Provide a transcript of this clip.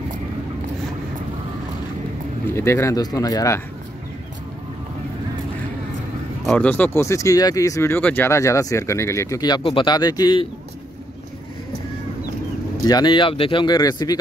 ये देख रहे हैं दोस्तों नज़ारा। और दोस्तों कोशिश कीजिए कि इस वीडियो को ज़्यादा से ज़्यादा शेयर करने के लिए, क्योंकि आपको बता दें कि यानी आप देखे होंगे रेसिपी।